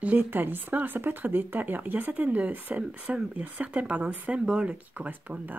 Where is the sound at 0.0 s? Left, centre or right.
Right.